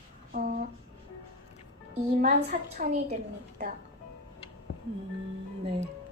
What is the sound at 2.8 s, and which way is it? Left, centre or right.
Speech, right.